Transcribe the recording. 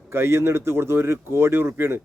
കയ്യിൽ നിന്നെടുത്ത് കൊടുത്ത 1 കോടി ഉറുപ്പ്യാണ്.